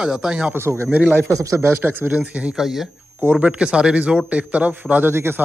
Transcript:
आ जाता है यहाँ पे सो गए। मेरी लाइफ का सबसे बेस्ट एक्सपीरियंस यहीं का ही है। कॉर्बेट के सारे रिजॉर्ट एक तरफ, राजा जी के सारे।